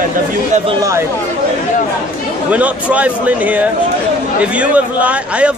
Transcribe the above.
Have you ever lied? We're not trifling here. If you have lied, I have.